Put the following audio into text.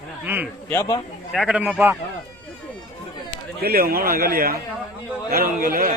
ம். ஏப்பா? கேட்கட்டுமாப்பா? கேள்வி அவங்க மாமனார் கேள்வியா? யார் அவங்க கேளு.